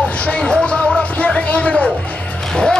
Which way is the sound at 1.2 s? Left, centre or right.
Left.